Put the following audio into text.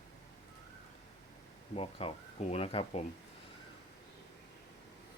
บอกเขากูนะครับผม